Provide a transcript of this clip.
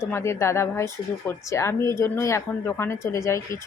তোমাদের দাদাভাই শুধু করছে। আমি এই জন্যই এখন দোকানে চলে যাই কিছু।